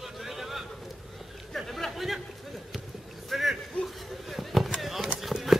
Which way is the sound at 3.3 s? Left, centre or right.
Centre.